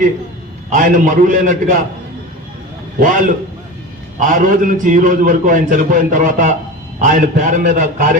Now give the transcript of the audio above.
ఆయన మరువులేనట్టుగా వాళ్ళు ఆ రోజు నుంచి ఈ రోజు వరకు ఆయన చనిపోయిన తర్వాత ఆయన పేరు మీద.